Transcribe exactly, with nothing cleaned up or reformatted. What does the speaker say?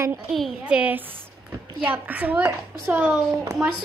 And eat this. Yep. So we're, so my.